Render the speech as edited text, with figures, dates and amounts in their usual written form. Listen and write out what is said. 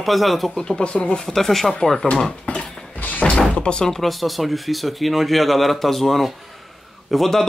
Rapaziada, eu tô passando, vou até fechar a porta, mano. Tô passando por uma situação difícil aqui, onde a galera tá zoando. Eu vou dar